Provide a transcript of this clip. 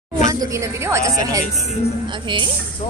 Want to be in the video or just your hands? Okay.